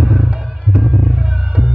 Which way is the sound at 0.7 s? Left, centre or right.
Right.